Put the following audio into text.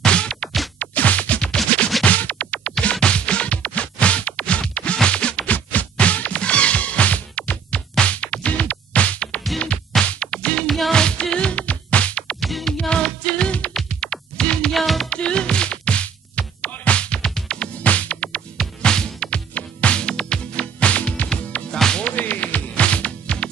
授業中、授業中、授業中。